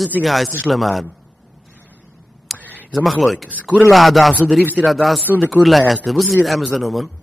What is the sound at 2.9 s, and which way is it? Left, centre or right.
A man's voice, centre.